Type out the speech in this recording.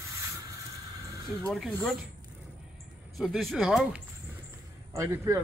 This is working good. So this is how I repair.